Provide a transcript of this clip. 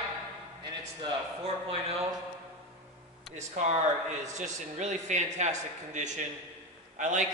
And it's the 4.0. This car is just in really fantastic condition. I like